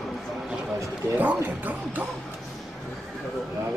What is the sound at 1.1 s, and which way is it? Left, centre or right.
Speech, right.